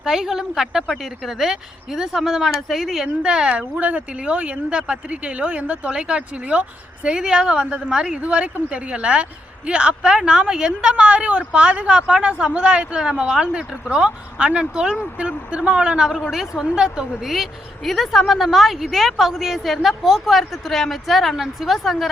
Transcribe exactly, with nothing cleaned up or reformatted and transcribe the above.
கைகளும் கட்டப்பட்டிருக்கிறது. இது சம்பந்தமான செய்தி எந்த ஊடகத்திலேயோ, எந்த பத்திரிகையிலோ, எந்த தொலைக்காட்சியிலையோ செய்தியாக வந்தது மாதிரி இதுவரைக்கும் தெரியல. அப்ப நாம எந்த மாதிரி ஒரு பாதுகாப்பான சமுதாயத்துல நம்ம வாழ்ந்துட்டு இருக்கிறோம்? அண்ணன் தொல் திரு திருமாவளவன் அவர்களுடைய சொந்த தொகுதி இது சம்பந்தமா இதே பகுதியை சேர்ந்த போக்குவரத்து துறை அமைச்சர் அண்ணன் சிவசங்கர்.